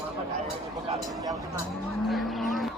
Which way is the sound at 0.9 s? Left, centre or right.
Centre.